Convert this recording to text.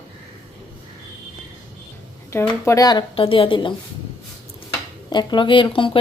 এটার উপরে আরেকটা দিয়া দিলাম। একলগে এরকম করে।